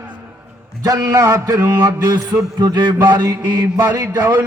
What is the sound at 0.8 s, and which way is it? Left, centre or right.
Mantra, right.